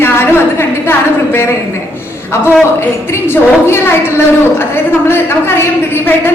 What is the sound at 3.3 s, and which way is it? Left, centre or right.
A woman's voice, left.